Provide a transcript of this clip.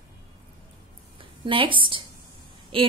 Next, a